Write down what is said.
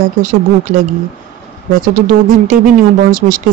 कि उसे भूख लगी है। वैसे तो 2 घंटे भी न्यू बॉर्न्स मुश्किल।